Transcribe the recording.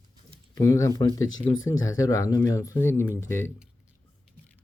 동영상 보낼 때 지금 쓴 자세로 안 오면 선생님이 이제.